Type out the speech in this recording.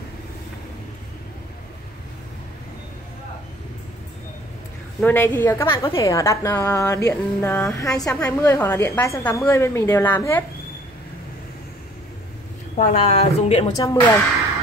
Nồi này thì các bạn có thể đặt điện 220 hoặc là điện 380, bên mình đều làm hết. Hoặc là dùng điện 110.